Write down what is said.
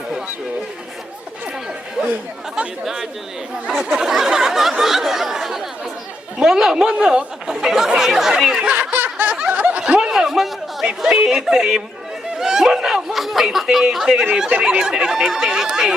Мына, мына. Мына, мына. Мына, мына.